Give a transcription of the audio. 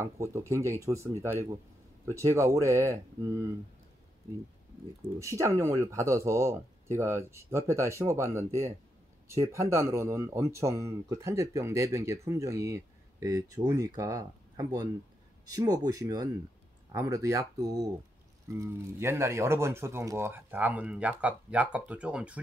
않고 또 굉장히 좋습니다. 그리고 또 제가 올해 그 시장용을 받아서 제가 옆에다 심어봤는데 제 판단으로는 엄청 그 탄저병 내병계 품종이 좋으니까 한번 심어 보시면 아무래도 약도 옛날에 여러 번 주던 거 남은 약값도 조금.